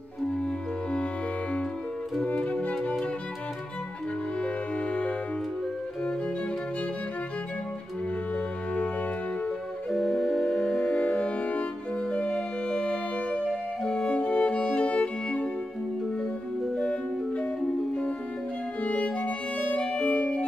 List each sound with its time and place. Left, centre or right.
2.3 s music: left
4.4 s music: left
9.8 s music: centre
10.4 s music: left
13.8 s violin: left
16.7 s music: left
18.8 s violin: left
20.0 s music: left